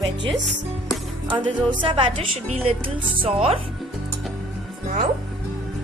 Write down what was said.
Wedges. On the dosa batter should be little sour. Now.